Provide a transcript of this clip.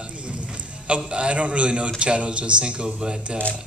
I don't really know Chad Ochocinco, but